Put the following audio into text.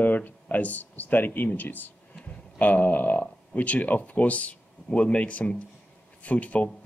As static images, which of course will make some food for